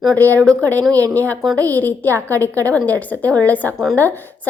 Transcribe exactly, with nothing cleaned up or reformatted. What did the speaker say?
ನೋಡಿರಿ, ಎರಡು ಕಡೆನೂ ಎಣ್ಣೆ ಹಾಕ್ಕೊಂಡು ಈ ರೀತಿ ಆ ಕಡೆ ಈ ಕಡೆ ಒಂದೆರಡು ಸತಿ ಹೊಳ್ಳಿಸ್ ಹಾಕೊಂಡು.